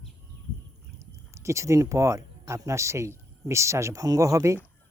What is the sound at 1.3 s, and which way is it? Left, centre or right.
Speech, right.